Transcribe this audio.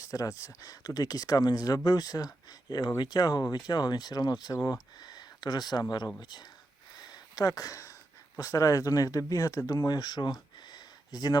Старатися. Тут якийсь камінь забився, я його витягував, витягував, він все одно це те же саме робить. Так, постараюсь до них добігати, думаю, що з.